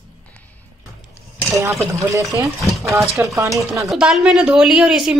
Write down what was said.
तो यहाँ पे धो लेते हैं। और आजकल पानी इतना, तो दाल मैंने धो ली और इसी में।